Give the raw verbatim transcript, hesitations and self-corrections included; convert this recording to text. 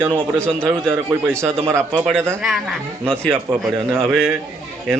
Operation થયું ત્યારે કોઈ પૈસા તમારે આપવા પડ્યા હતા? ના ના. નથી આપવા પડ્યા. અને હવે.